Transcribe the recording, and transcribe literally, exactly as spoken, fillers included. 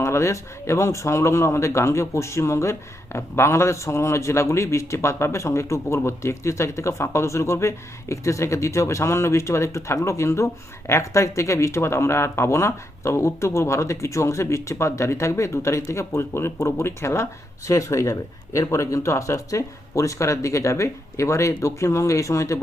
বাংলাদেশ এবং সংলগ্ন আমাদের গাঙ্গেয় পশ্চিমবঙ্গের বাংলাদেশ সংলগ্ন জেলাগুলি বৃষ্টিপাত পাবে, সঙ্গে একটু উপকূলবর্তী। একত্রিশ তারিখ থেকে ফাঁকা হতে শুরু করবে। একত্রিশ তারিখে দ্বিতীয় হবে সামান্য বৃষ্টিপাত একটু থাকলেও কিন্তু এক তারিখ থেকে বৃষ্টিপাত আমরা আর পাবো না। তবে উত্তর পূর্ব ভারতে কিছু অংশে বৃষ্টিপাত জারি থাকবে। দু তারিখ থেকে পুরোপুরি খেলা শেষ হয়ে যাবে। এরপরে কিন্তু আস্তে আস্তে পরিষ্কারের দিকে যাবে। এবারে দক্ষিণবঙ্গে এই সময়তে।